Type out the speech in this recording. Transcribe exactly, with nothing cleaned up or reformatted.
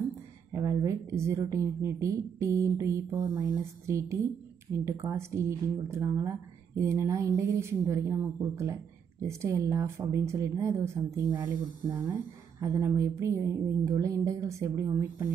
Evaluate zero to infinity t into e power minus three t into cos t டிடின்னு கொடுத்துருக்காங்களா? இது என்னென்னா, integration இது வரைக்கும் நம்ம கொடுக்கல. Just L of அப்படின்னு சொல்லிட்டு தான் ஏதோ சம்திங் வேல்யூ கொடுத்துருந்தாங்க. அதை நம்ம எப்படி இங்கே உள்ள இன்டெகிரல்ஸ் எப்படி ஒமிட் பண்ணி.